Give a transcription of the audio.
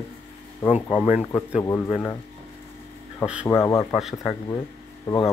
এবং কমেন্ট করতে বলবে না। সবসময় আমার পাশে থাকবে এবং।